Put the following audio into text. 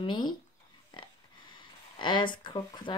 Me? Asked Crocodile.